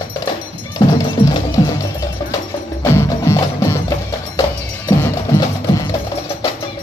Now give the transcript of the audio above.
(no speech)